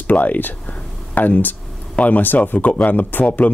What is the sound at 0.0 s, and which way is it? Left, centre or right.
Speech, left.